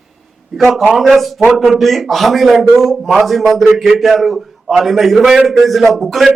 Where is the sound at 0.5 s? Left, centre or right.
Centre.